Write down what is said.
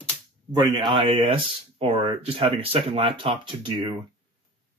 running an IIS or just having a second laptop to do